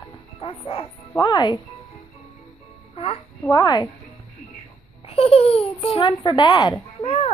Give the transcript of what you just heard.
That's it. Why? Huh? Why? It's time for bed. No.